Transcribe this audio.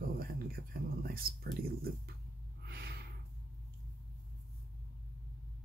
Go ahead and give him a nice pretty loop.